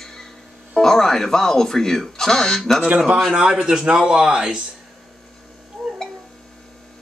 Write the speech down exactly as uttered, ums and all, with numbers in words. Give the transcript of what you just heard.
All right, a vowel for you. Sorry, none of those. It's gonna buy an eye, but there's no eyes.